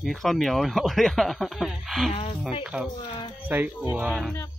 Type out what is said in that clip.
มีข้าวเหนียวเรียก ครับ ไส้อั่ว